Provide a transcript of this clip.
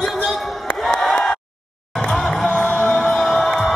Music.